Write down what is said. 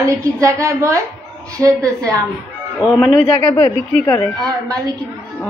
মালিকের জায়গায় বয় সে দেশে আম। ও মানে ওই জায়গায় বয়ে বিক্রি করে? মালিক।